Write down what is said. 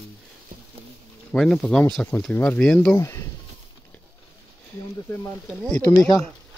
Bueno, pues vamos a continuar viendo. ¿Y tú, mija?